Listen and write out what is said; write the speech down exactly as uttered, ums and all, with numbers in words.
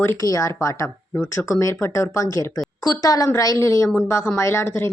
கோரிக்கை ஆர்ப்பாட்டம், நூற்றுக்கும் மேற்பட்டோர் பங்கேற்பு. குத்தாலம் ரயில் நிலையம் முன்பாக மயிலாடுதுறை.